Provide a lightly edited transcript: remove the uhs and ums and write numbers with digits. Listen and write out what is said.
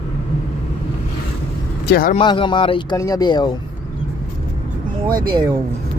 ચેહરમાં અમારે ઈકણીયા બે આવું, મોય બે આવું.